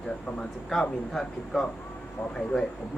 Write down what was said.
จะประมาณ 19 มิลถ้าผิดก็ขออภัยด้วยผม